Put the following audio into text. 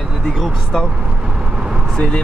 Il y a des gros pistons. C'est les